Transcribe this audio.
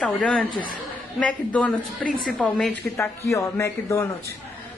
Restaurantes, McDonald's principalmente, que tá aqui, ó, McDonald's.